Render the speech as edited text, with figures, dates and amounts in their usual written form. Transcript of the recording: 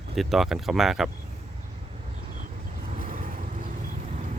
ติดต่อกันเข้ามาครับ